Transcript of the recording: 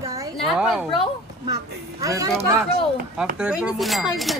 Na 12 Pro? Max. 12 Pro Max. Pro. After Pro muna. 26.5 na.